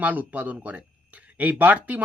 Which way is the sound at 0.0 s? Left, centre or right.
Right.